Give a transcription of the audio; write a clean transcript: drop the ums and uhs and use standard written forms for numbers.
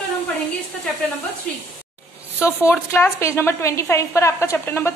हम पढ़ेंगे इसका chapter number 3। So fourth class page number 25 पर आपका चैप्टर नंबर।